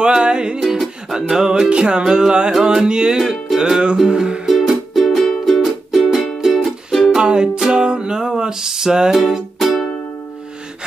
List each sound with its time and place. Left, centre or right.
0.0 s music: centre
1.7 s music: right
4.5 s music: centre
7.2 s music: right
9.2 s music: centre